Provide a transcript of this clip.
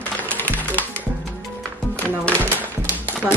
This kanang.